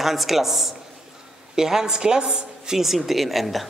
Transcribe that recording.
Hans klass. I hans klass finns inte en enda.